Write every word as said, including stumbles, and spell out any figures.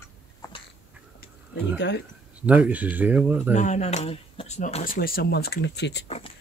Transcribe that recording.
There you go. Notices here, what are they? No, no, no. That's not. That's where someone's committed.